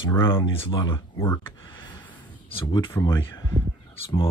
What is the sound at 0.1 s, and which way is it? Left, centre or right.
Speech, centre.